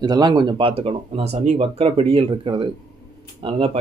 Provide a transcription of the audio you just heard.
இதெல்லாம் கொஞ்சம் பார்த்துக்கணும். ஆனால் சனி வக்கர பிடியில் இருக்கிறது. அதனால்.